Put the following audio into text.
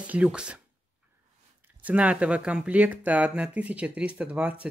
Люкс. Цена этого комплекта 1320.